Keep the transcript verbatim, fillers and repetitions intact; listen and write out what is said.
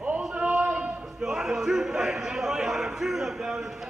Hold on! Bottom two, pitch! Bottom two!